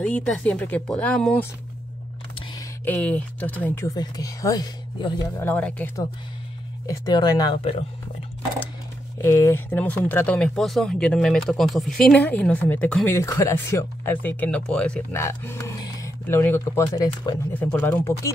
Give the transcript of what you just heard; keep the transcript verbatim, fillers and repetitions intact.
Siempre que podamos. Eh, todos estos enchufes que, ay, Dios, ya veo la hora que esto esté ordenado, pero bueno. Eh, tenemos un trato con mi esposo, yo no me meto con su oficina y no se mete con mi decoración, así que no puedo decir nada. Lo único que puedo hacer es, bueno, desempolvar un poquito.